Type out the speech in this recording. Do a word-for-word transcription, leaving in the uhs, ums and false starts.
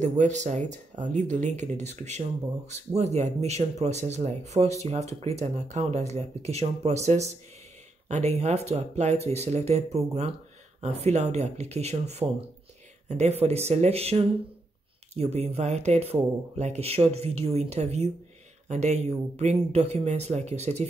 The website, I'll leave the link in the description box. What's the admission process like? First, you have to create an account, that's the application process, and then you have to apply to a selected program and fill out the application form. And then for the selection, you'll be invited for like a short video interview, and then you bring documents like your certificate.